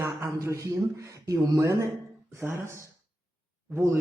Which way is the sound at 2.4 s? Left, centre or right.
Right.